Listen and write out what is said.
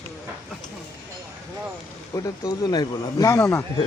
ওটা তো ওজন আইব না। না না না।